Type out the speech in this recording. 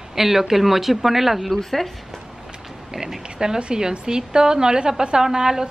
En lo que el Mochi pone las luces. Miren, aquí están los silloncitos. No les ha pasado nada a los